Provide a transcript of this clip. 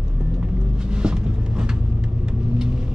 (no speech)